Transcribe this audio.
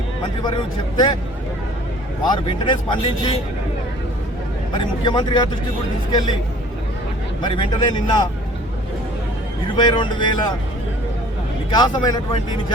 మంత్రివర్యులు చెప్తే వారు వెంటనే స్పందించి మరి ముఖ్యమంత్రి గారి దృష్టికి కూడా తీసుకెళ్లి మరి వెంటనే నిన్న 22,000 వికాసమైనటువంటి.